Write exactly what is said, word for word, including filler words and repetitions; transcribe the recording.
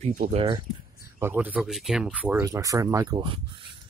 People there. Like, what the fuck is your camera for? It was my friend Michael.